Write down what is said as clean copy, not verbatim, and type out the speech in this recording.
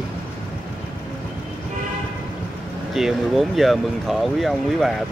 Chiều 14 giờ mừng thọ quý ông quý bà.